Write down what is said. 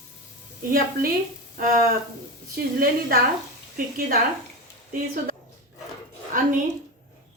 ही आपली शिजलेली डाळ, फिक्की डाळ, ती सुद्धा आणि.